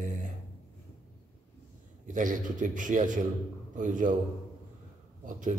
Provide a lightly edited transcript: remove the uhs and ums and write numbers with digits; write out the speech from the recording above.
I tak jak tutaj przyjaciel powiedział o tym,